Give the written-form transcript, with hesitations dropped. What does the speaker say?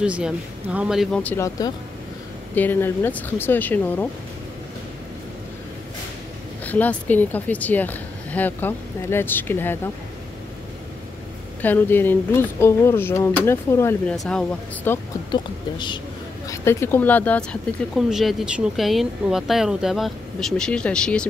Deuxième. ها هما les ventilateurs دايرين البنات 25 اورو. خلاص كاينين cafetière هكا على هذا الشكل هذا، كانوا دايرين 12 اورو رجعوهم ب 9 اورو البنات. ها هو stock قدو قداش. حطيت لكم la date، حطيت لكم الجديد شنو كاين، وطيروا دابا باش ماشي العشية.